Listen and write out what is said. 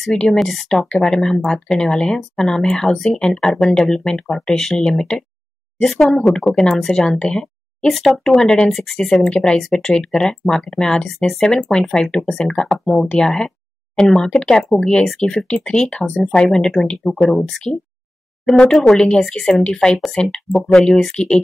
इस वीडियो में जिस स्टॉक के बारे में हम बात करने वाले हैं उसका नाम है housing and urban development corporation limited, जिसको हम हुडको के नाम से जानते हैं। ये स्टॉक 267 के प्राइस पे ट्रेड कर रहा है। मार्केट में आज इसने 7.52% का अपमूव दिया है and market cap हो गई है इसकी 53,522 करोड़ की। प्रमोटर होल्डिंग है इसकी 75%, बुक वैल्यू इसकी।